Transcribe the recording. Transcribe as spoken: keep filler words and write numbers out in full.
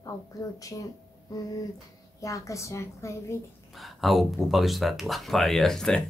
Pa uključim mm, jaka svetla i vidim. A, upališ svetla, pa jeste.